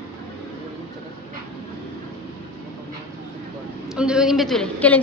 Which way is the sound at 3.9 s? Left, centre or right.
Centre.